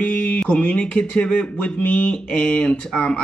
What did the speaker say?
Communicative with me, and